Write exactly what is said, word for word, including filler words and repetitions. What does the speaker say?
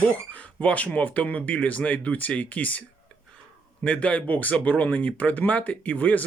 Бог, в вашому автомобілі знайдуться якісь, не дай Бог, заборонені предмети, і ви.